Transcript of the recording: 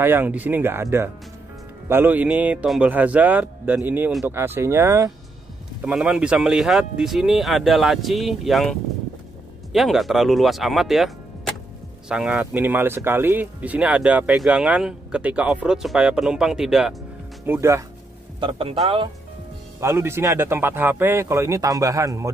Sayang di sini nggak ada. Lalu ini tombol hazard dan ini untuk AC-nya. Teman-teman bisa melihat di sini ada laci yang ya nggak terlalu luas amat ya. Sangat minimalis sekali. Di sini ada pegangan ketika off-road supaya penumpang tidak mudah terpental. Lalu di sini ada tempat HP. Kalau ini tambahan, mau.